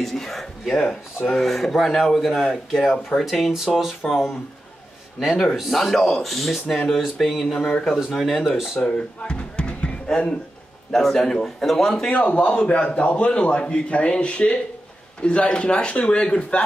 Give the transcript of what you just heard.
Easy. Yeah, so right now we're gonna get our protein source from Nando's. Nando's! Miss Nando's being in America, there's no Nando's, so. And that's Daniel. And the one thing I love about Dublin and like UK and shit is that you can actually wear good fashion.